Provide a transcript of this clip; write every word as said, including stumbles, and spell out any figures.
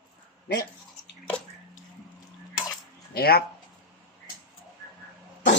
นี่ นี่ครับ